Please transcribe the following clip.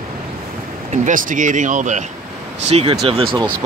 Investigating all the secrets of this little spot.